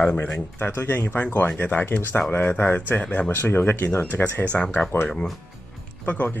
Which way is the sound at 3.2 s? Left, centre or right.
Left.